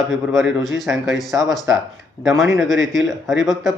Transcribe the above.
February रोजी सायंकाळी 6 वाजता दमाणी नगर येथील हरिभक्त.